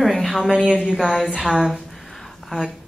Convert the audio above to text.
How many of you guys have